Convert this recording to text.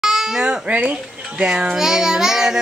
No, ready? Down in the meadow.